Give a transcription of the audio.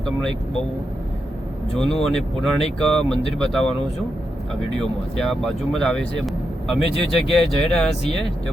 તમને એક બહુ જૂનું અને પૌરાણિક મંદિર બતાવવાનું છું આ વિડીયોમાં. ત્યાં બાજુમાં જ આવે છે. અમે જે જગ્યાએ જઈ રહ્યા છીએ તે.